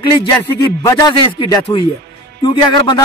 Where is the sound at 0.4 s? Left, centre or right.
Centre.